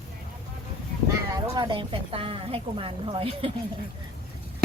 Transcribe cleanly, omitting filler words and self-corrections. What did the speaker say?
ลูกเอาแดงแฟนตาให้กุมารทอย